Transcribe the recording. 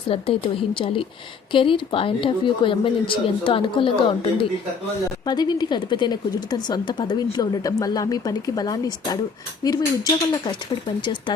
శ్రద్ధ అయితే వహించాలి. Career point of వ్యూకు సంబంధించి ఎంతో అనుకూలంగా ఉంటుంది. పదవింటికి అధిపతైన కుజుడు తన సొంత పదవింట్లో ఉండటం వల్ల మీ పనికి బలాన్ని ఇస్తాడు. మీరు మీ ఉద్యోగంలో కష్టపడి పనిచేస్తారు.